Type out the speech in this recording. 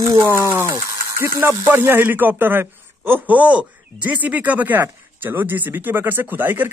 वाह, कितना बढ़िया हेलीकॉप्टर है। ओहो, जेसीबी का बकेट। चलो जेसीबी के बकेट से खुदाई करके।